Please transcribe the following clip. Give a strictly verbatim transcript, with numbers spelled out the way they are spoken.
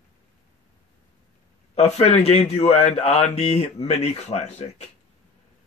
A fitting game to end on the Mini Classic.